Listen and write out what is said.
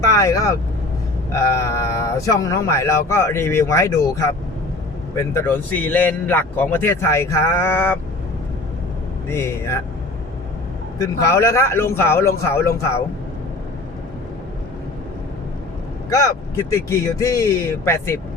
ใต้ก็ ช่องน้องใหม่เราก็รีวิวมาให้ดูครับ เป็นถนนสี่เลนหลักของประเทศไทยครับ นี่ฮะ ขึ้นเขาแล้วครับลงเขาลงเขาลงเขา ก็กิติกี่อยู่ที่ 80